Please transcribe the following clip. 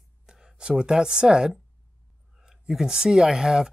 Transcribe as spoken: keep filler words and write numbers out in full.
So with that said, you can see I have